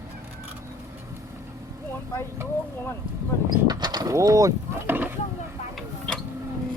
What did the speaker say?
หัวมันไปโอ้หัวมัน โอ้ย